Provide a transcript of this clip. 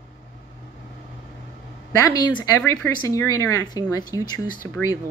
That means every person you're interacting with, you choose to breathe